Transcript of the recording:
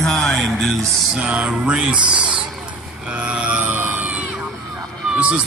Behind is race. This is